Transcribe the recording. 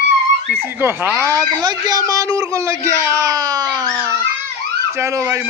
किसी को हाथ लग गया, मानूर को लग गया। चलो भाई।